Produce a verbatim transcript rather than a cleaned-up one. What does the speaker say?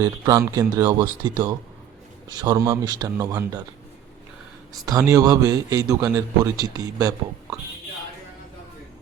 প্রাণকেন্দ্রে অবস্থিত শর্মা মিষ্টান্ন ভাণ্ডার। স্থানীয়ভাবে এই দোকানের পরিচিতি ব্যাপক।